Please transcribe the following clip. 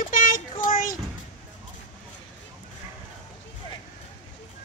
Bag, Corey.